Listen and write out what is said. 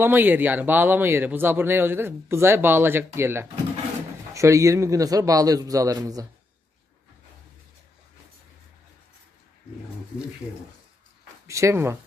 Bağlama yeri yani, bağlama yeri. Buzağı burada ne olacak? Buzağı bağlayacak yerler. Şöyle 20 günden sonra bağlıyoruz buzağlarımızı. Altında bir şey var. Bir şey mi var?